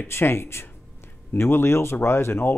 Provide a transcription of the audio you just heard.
Change. New alleles arise in all